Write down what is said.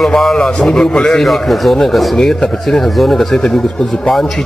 Ni bil predsednik nadzornega sveta, predsednik nadzornega sveta je bil gospod Zupančič.